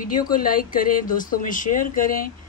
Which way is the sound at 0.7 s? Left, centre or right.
Left.